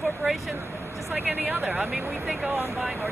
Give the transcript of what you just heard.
Corporation just like any other. I mean, we think, oh, I'm buying.